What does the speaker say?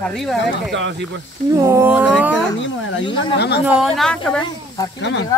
Arriba, es que. Así, pues. No. No, nada que ver. Cama.